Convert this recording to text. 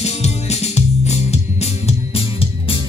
De mi ser.